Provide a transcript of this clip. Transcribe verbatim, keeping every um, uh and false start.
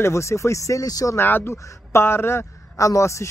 Olha, você foi selecionado para a nossa